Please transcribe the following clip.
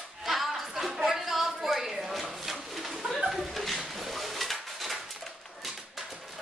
Now I'm just going to hoard it all for you.